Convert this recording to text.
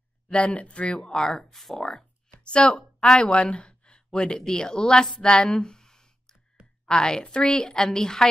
than through R4. So I1 would be less than I3, and the